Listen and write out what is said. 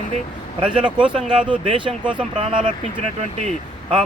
ప్రజల కోసం కాదు, దేశం కోసం ప్రాణాలు అర్పించినటువంటి ఆ